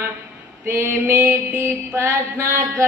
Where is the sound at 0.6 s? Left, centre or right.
Right.